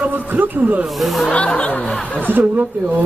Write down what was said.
여러분 그렇게 울어요. 네. 아, 진짜 울었대요.